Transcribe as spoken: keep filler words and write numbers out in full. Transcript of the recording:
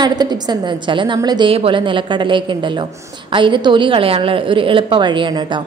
അടുത്ത ടിപ്സ് എന്താണെന്ന് വെച്ചാൽ നമ്മൾ ഇതേപോലെ നിലക്കടലയൊക്കെ ഉണ്ടല്ലോ, അതിന്റെ തൊലി കളയാനുള്ള ഒരു എളുപ്പ വഴിയാണ് കേട്ടോ.